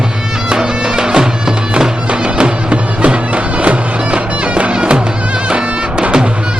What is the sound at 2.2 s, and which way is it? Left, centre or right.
Music, right.